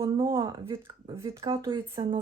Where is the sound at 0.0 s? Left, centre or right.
Centre.